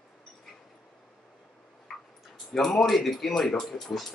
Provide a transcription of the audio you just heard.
옆머리 느낌을 이렇게 보시다.